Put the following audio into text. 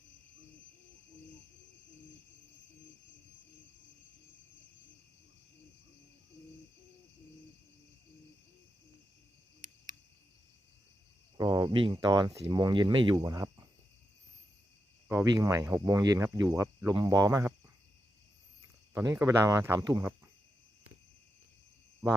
ก็วิ่งตอน4 โมงเย็นไม่อยู่นะครับ ก็วิ่งใหม่6 โมงเย็นครับอยู่ครับลมเบามากครับ ตอนนี้ก็เวลามา3 ทุ่มครับ